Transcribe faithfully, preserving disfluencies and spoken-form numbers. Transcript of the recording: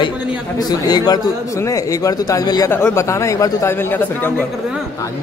सुन, एक बार तू सुने, एक बार तू ताजमहल गया था, ओए बताना, एक बार तू ताजमहल गया था फिर क्या हुआ?